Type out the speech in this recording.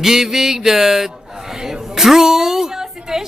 Giving the true.